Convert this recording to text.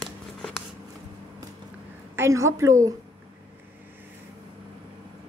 Ein Hopplo.